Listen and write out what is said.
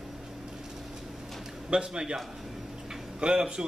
ܒܣܡܐ ܓܢܟܝ. ܩܪܐ ܠܗ ܒܣܘܪܝܬ.